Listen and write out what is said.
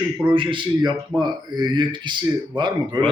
Projesi yapma yetkisi var mı? Böyle